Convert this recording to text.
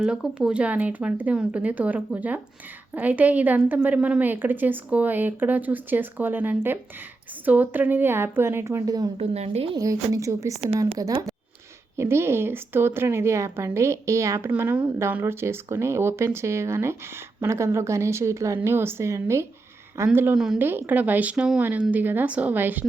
పూజ అనేటువంటిది ఉంటుంది, తోర పూజ. అయితే ఇదంతా మరి మనం ఎక్కడ చూసి చేసుకోవాలని అంటే స్తోత్రనిధి యాప్ అనేటువంటిది ఉంటుందండి. ఇక్కడ నేను చూపిస్తున్నాను కదా, ఇది స్తోత్రనిధి యాప్ అండి. ఈ యాప్ని మనం డౌన్లోడ్ చేసుకొని ఓపెన్ చేయగానే మనకు అందులో గణేష్ ఇట్లా అన్నీ వస్తాయండి. అందులో నుండి ఇక్కడ వైష్ణవం అని ఉంది కదా, సో వైష్ణవ.